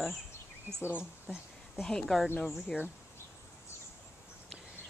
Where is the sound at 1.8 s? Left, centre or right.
Centre.